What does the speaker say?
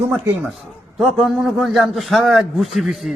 আটকেই মারছে। তখন মনে করেন যে আমি তো সারা রাত ঘুরছি ফিরছি।